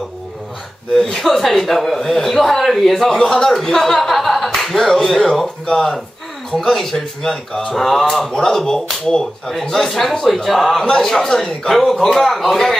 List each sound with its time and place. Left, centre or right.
1.1 s speech: centre